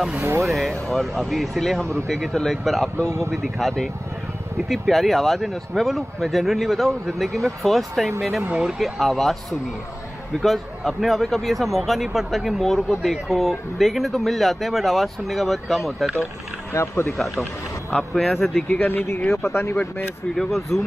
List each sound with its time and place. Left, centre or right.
0.4 s speech: centre
8.4 s speech: right
8.6 s speech: centre
16.7 s speech: left
18.1 s speech: centre
18.7 s speech: left
20.3 s speech: centre